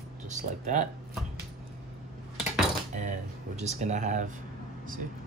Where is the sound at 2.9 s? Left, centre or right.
Centre.